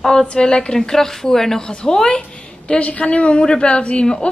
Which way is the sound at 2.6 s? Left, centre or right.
Left.